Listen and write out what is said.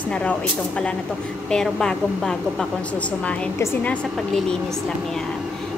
Na raw itong kalan na to, pero bagong-bago pa kung susumahin kasi nasa paglilinis lang yan.